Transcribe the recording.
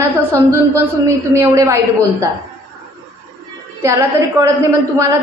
समजून पण तुम्ही एवढे वाईट बोलता. त्याला तरी कळत नाही, पण तुम्हाला.